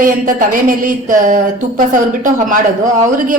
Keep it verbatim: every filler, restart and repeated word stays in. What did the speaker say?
ಅಂತ ತವೆ ಮೇಲೆ ತ- ತುಪ್ಪ ಸವರ್ಬಿಟ್ಟು ಮಾಡೋದು ಅವ್ರಿಗೆ.